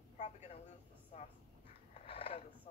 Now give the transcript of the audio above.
Probably gonna lose the sauce because it's so